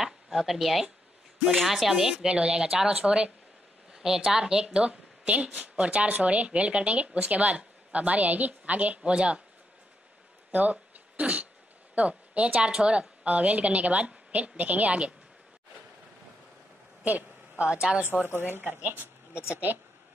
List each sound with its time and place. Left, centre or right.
0.0 s a sound: centre
1.5 s speech: centre
2.1 s a woman's voice: centre
10.5 s a sound: right
11.9 s a woman's voice: right
17.0 s a woman's voice: right
18.4 s speech: right